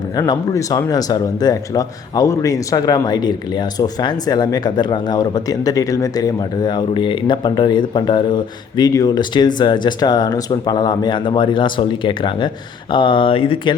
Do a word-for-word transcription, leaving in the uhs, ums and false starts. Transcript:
அப்படின்னா நம்மளுடைய சாமிநாதன் சார் வந்து ஆக்சுவலாக அவருடைய இன்ஸ்டாகிராம் ஐடி இருக்கு இல்லையா, ஸோ ஃபேன்ஸ் எல்லாமே கதறாங்க, அவரை பற்றி எந்த டீட்டெயிலுமே தெரிய மாட்டேது, அவருடைய என்ன பண்ணுறாரு எது பண்ணுறாரு, வீடியோவில் stills just announcement பண்ணலாமே அந்த மாதிரிலாம் சொல்லி கேட்குறாங்க. இதுக்கு.